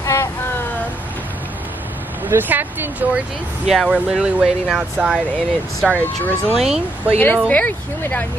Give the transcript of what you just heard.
At Captain George's. Yeah, we're literally waiting outside and it started drizzling. But you know, it's very humid out here.